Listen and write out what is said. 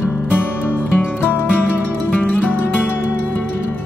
(no speech)